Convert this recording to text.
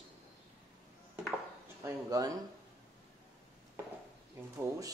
Tsaka yung gun. Yung hose.